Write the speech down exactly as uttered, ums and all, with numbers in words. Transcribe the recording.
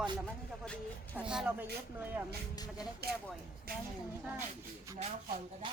ก่อนแล้วมันถึงจะพอดี แต่ถ้าเราไปเย็บเลยอ่ะมันมันจะได้แก้บ่อย ใช่ น้ำก่อนก็ได้